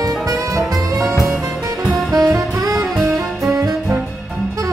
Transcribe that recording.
(no speech)